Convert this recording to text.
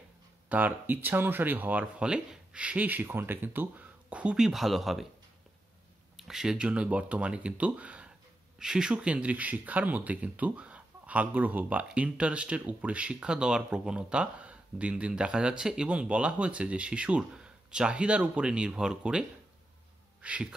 তার ইচ্ছা অনুসারী হওয়ার ফলে সেই শিক্ষণটা কিন্তু খুবই ভালো হবে। সেজন্যই বর্তমানে কিন্তু শিশুকেন্দ্রিক শিক্ষার মধ্যে কিন্তু আগ্রহ বা ইন্টারেস্টের উপরে শিক্ষা দেওয়ার প্রবণতা দিন দিন দেখা যাচ্ছে এবং বলা হয়েছে যে শিশুর চাহিদার উপরে নির্ভর করে শিক্ষা।